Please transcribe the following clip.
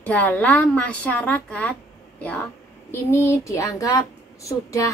Dalam masyarakat ya, ini dianggap sudah.